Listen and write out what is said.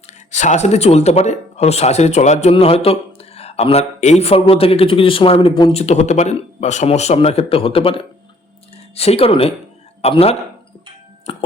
সারাসারি চলতে পারে, হয়তো সারাসারি চলার জন্য হয়তো আপনার এই ফলগুলো থেকে কিছু কিছু সময় আপনি বঞ্চিত হতে পারেন বা সমস্যা আপনার ক্ষেত্রে হতে পারে। সেই কারণে আপনার।